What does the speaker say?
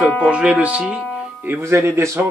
Pour jouer le si, et vous allez descendre.